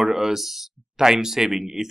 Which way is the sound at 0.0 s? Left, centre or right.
Centre.